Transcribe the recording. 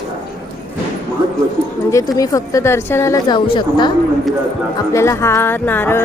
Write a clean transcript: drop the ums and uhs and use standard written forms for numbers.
म्हणजे तुम्ही फक्त दर्शनाला जाऊ शकता. आपल्याला हार, नारळ.